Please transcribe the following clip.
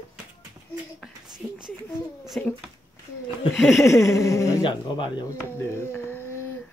Nó giận có ba đâu chụp được.